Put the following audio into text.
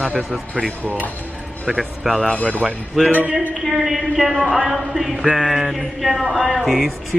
Thought this was pretty cool. It's like a spell out red, white, and blue. Then these two.